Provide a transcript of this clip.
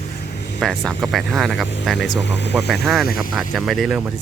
83 กับ 85 นะครับ แต่ในส่วนของขบวน 85 นะครับ อาจจะไม่ได้เริ่มวันที่